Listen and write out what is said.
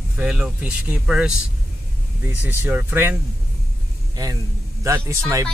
Fellow fish keepers, this is your friend and that is my